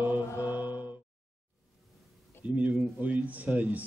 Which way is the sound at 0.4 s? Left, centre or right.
Right.